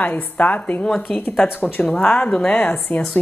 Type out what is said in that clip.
tá? Tem um aqui que tá descontinuado, né? Assim, a sua